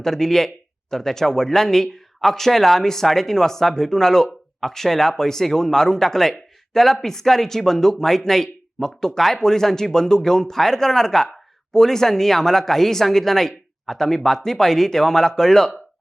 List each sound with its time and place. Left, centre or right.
0.0 s speech: centre